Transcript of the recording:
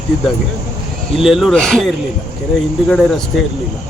ಇದ್ದಾಗೆ ಇಲ್ಲೆಲ್ಲೂ ರಸ್ತೆ ಇರಲಿಲ್ಲ, ಕೆರೆ ಹಿಂದ್ಗಡೆ ರಸ್ತೆ ಇರಲಿಲ್ಲ.